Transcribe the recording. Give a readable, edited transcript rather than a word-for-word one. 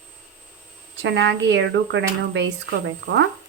ಚೆನ್ನಾಗಿ ಎರಡೂ ಕಡೆನೂ ಬೇಯಿಸ್ಕೋಬೇಕು.